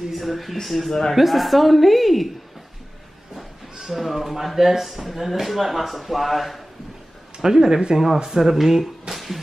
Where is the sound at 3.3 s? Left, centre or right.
Centre.